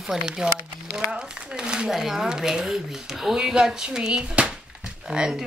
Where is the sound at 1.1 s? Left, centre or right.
Centre.